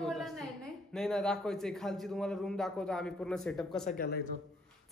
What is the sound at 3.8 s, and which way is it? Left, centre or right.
Speech, left.